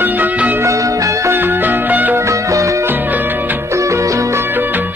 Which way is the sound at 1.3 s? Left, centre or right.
Right.